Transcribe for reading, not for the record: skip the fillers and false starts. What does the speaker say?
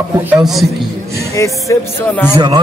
É o seguinte. Excepcional. 19.